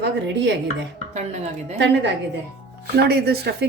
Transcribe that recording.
ಇವಾಗ ರೆಡಿಯಾಗಿದೆ. ತಣ್ಣಗಾಗಿದೆ. ತಣ್ಣಗಾಗಿದೆ ನೋಡಿ. ಇದು ಸ್ಟಫಿಂಗ್.